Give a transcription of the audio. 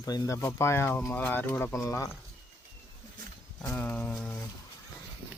இப்போ இந்த பப்பாயா முதல்ல அறுவடை பண்ணலாம்.